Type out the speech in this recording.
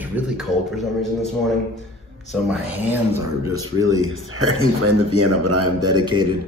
It's really cold for some reason this morning, so my hands are just really hurting playing the piano, but I am dedicated.